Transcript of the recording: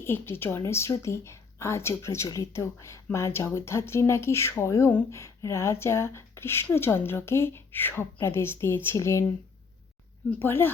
একটি জনশ্রুতি আজও প্রচলিত। মা জগদ্ধাত্রী নাকি স্বয়ং রাজা কৃষ্ণচন্দ্রকে স্বপ্নাদেশ দিয়েছিলেন। বলা।